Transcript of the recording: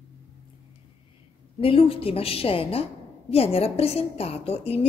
Nell'ultima scena viene rappresentato il